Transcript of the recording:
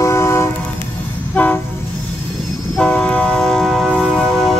(no speech)